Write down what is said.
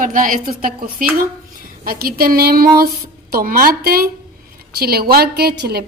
¿Verdad? Esto está cocido. Aquí tenemos tomate, chile guaque, chile